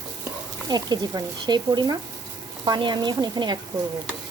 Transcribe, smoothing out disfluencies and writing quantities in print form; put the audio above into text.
1 KG পানি, সেই পরিমাণ পানি আমি এখন এখানে অ্যাড করব।